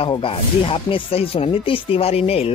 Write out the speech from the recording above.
होगा। जी हाँ, आपने सही सुना, नीतीश तिवारी ने।